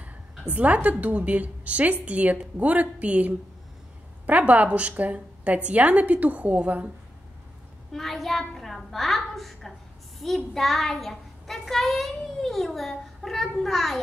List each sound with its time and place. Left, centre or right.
0.0 s a sound: right
1.0 s a woman's voice: right
7.9 s a woman's voice: centre